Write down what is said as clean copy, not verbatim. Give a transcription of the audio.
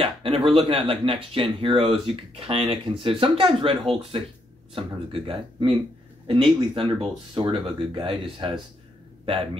Yeah, and if we're looking at like next gen heroes, you could kind of consider sometimes Red Hulk's sometimes a good guy. I mean, innately Thunderbolt's sort of a good guy, just has bad.